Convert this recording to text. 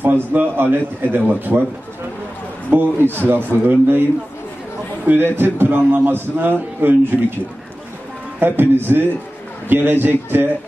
Fazla alet edevat var. Bu israfı önleyin. Üretim planlamasına öncülük edin. Hepinizi gelecekte.